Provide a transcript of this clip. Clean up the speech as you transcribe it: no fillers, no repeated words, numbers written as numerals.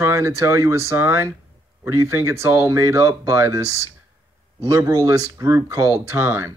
Trying to tell you a sign? Or do you think it's all made up by this liberalist group called Time?